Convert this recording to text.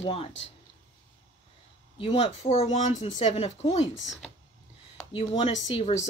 Want? You want Four of Wands and Seven of Coins. You want to see results.